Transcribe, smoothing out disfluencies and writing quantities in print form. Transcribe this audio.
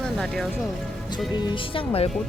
날이어서 저기 시장 말고.